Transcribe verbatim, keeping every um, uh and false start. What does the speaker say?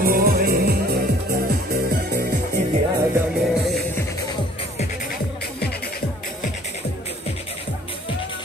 Тебя домой.